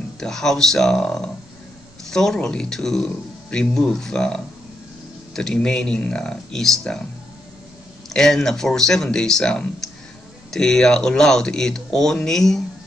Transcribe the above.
The house thoroughly to remove the remaining yeast. And for 7 days, they allowed it only.